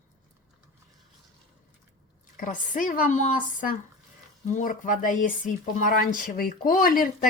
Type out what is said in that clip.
Красива маса. Морква дає свій помаранчевий колір.